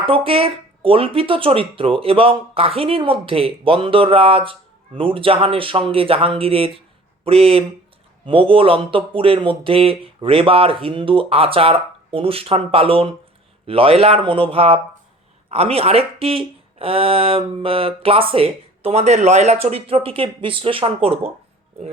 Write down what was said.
নাটকের কল্পিত চরিত্র এবং কাহিনীর মধ্যে বন্দররাজ, নূরজাহানের সঙ্গে জাহাঙ্গীরের প্রেম, মোগল অন্তঃপুরের মধ্যে রেবার হিন্দু আচার অনুষ্ঠান পালন, লয়লার মনোভাব। আমি আরেকটি ক্লাসে তোমাদের লয়লা চরিত্রটিকে বিশ্লেষণ করব।